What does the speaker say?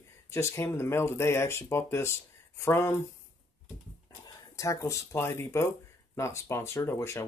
Just came in the mail today. I actually bought this from Tackle Supply Depot. Not sponsored. I wish I